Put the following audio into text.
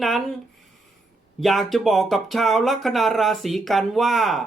นั้น อยากจะบอกกับชาวลัคนาราศีกันว่า